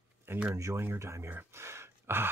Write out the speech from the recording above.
And you're enjoying your time here.